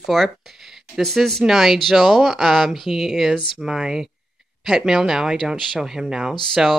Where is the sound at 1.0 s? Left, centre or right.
Centre.